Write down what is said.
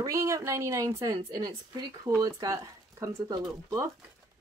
Ringing up 99 cents, and it's pretty cool. It's comes with a little book.